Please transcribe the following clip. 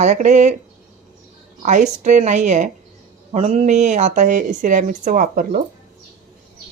माझ्याकडे ice tray नाही आहे, म्हणून मी आता हे सिरॅमिक्सचं वापरलं.